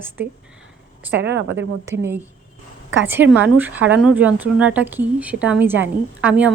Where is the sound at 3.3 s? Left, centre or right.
Centre.